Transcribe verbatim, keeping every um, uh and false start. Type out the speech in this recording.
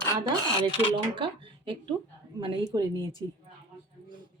আদা আর একটু লঙ্কা একটু মানে ই করে নিয়েছি।